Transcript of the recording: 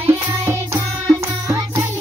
आए जाना।